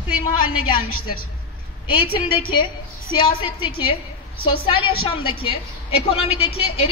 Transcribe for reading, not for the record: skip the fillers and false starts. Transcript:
Kıyımı haline gelmiştir. Eğitimdeki, siyasetteki, sosyal yaşamdaki, ekonomideki